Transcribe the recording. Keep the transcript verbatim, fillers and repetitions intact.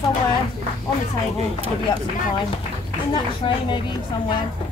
Somewhere on the table will be absolutely fine. In that tray maybe somewhere.